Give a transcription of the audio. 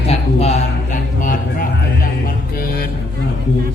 ตักบาตร ตักบาตรพระประจำวันเกิด